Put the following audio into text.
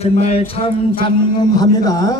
정말 참 장엄합니다.